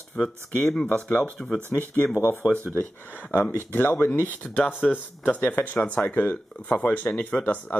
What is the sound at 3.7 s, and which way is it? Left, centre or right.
Speech, left.